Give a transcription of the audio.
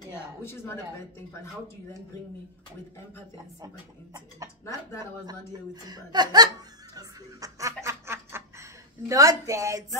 Yeah, which is not a bad thing, but how do you then bring me with empathy and sympathy into it? Not that I was not here with sympathy. Not that.